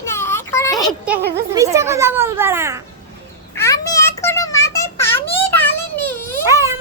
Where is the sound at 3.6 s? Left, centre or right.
Centre.